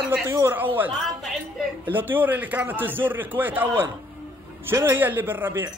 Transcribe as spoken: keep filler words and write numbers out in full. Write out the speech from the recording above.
الطيور أول، الطيور اللي كانت تزور الكويت أول، شنو هي اللي بالربيع؟